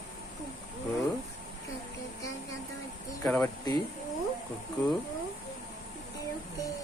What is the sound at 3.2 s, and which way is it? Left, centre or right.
Speech, centre.